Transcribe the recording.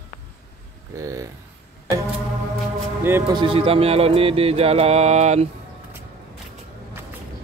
Oke. Ini posisi Tamiya Lot ini di jalan.